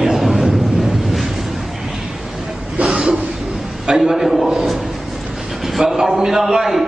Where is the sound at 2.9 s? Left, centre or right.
Right.